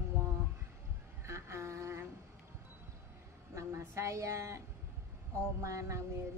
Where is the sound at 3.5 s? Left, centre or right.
Right.